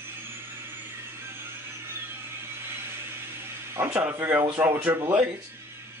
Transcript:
I'm trying to figure out what's wrong with Triple H.